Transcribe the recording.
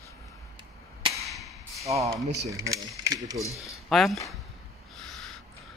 Oh, I'm missing. Hang on. Keep recording. I am.